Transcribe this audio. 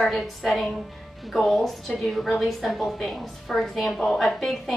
Started setting goals to do really simple things. For example, a big thing